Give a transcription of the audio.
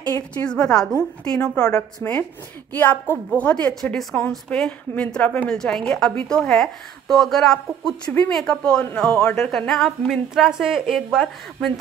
एक चीज़ बता दूं तीनों प्रोडक्ट्स में कि आपको बहुत ही अच्छे डिस्काउंट्स पे मिंत्रा पे मिल जाएंगे। अभी तो है, तो अगर आपको कुछ भी मेकअप ऑर्डर करना है आप मिंत्रा से एक बार